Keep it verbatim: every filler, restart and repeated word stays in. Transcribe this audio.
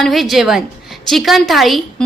Non veg जेवण, chicken थाळी.